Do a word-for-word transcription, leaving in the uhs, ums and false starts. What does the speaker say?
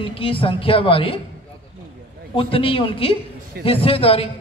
इनकी संख्या भारी, उतनी उनकी हिस्सेदारी।